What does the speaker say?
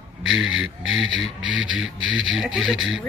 I think it's